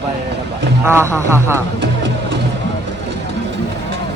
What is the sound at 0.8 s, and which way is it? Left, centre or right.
Speech, centre.